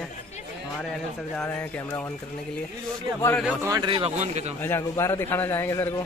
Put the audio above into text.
हमारे अनिल सर जा रहे हैं कैमरा ऑन करने के लिए। अच्छा, गुब्बारा दिखाना चाहेंगे सर को।